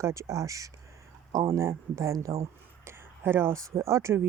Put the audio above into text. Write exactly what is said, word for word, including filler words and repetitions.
Aż one będą rosły. Oczywiście.